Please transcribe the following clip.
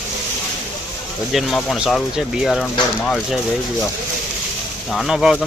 વજનમાં પણ સારું છે, બિયારણ બળ માલ છે, જોઈ લ્યો. આનો ભાવ.